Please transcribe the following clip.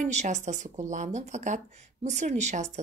Nişastası kullandım fakat mısır nişastası.